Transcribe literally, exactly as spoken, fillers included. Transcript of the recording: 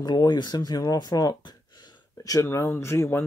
Glory of Cynthia Rothrock, Richard Roundtree, one.